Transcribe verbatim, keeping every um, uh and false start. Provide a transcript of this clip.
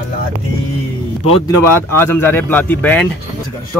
बहुत दिनों बाद आज हम जा रहे हैं बलाती बैंड। तो।